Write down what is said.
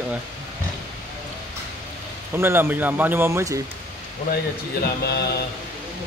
Hôm nay là mình làm bao nhiêu mâm ấy chị? Hôm nay chị làm.